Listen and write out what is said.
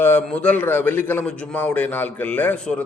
முதல் வெள்ளிக்கிழமை ஜும்மாவுடைய நாட்களில் சூரத்.